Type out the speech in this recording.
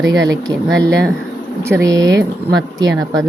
കലക്കി. നല്ല ചെറിയ മത്തിയാണ്. അപ്പോൾ അത്.